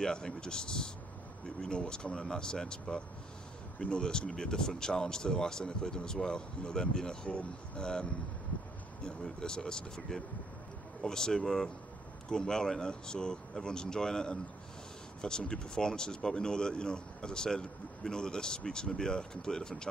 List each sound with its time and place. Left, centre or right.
0.0 s speech: centre